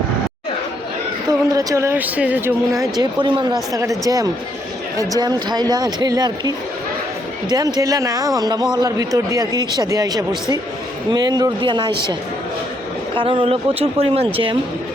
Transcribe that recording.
তো বন্ধুরা চলে আসছে যে যমুনায়, যে পরিমাণ রাস্তাঘাটে জ্যাম, জ্যাম ঠাইলা ঠেলা আর কি, জ্যাম ঠেলা না, আমরা মহল্লার ভিতর দিয়ে আর কি রিক্সা দিয়ে আইসা পড়ছি, মেন রোড দিয়ে না আইসা, কারণ হলো প্রচুর পরিমাণ জ্যাম।